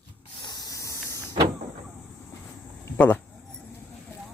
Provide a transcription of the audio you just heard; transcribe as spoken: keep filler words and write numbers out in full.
పద.